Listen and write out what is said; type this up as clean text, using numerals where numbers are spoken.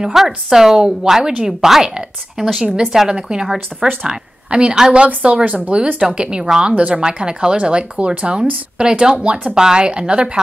of Hearts, so why would you buy it unless you missed out on the Queen of Hearts the first time? I mean, I love silvers and blues, don't get me wrong. Those are my kind of colors. I like cooler tones, but I don't want to buy another palette.